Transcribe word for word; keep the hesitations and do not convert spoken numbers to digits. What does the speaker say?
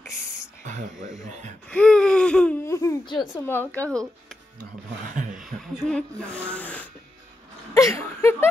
Oh, wait a minute. Do you want some more Coke? No, bye.